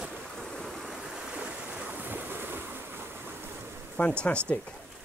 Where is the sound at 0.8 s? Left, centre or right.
Centre.